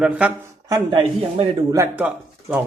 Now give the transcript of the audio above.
แล้วนะครับ ท่านใดที่ยังไม่ได้ดูแรดก็ลอง